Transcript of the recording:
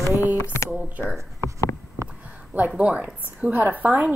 Brave soldier. Like Lawrence, who had a fine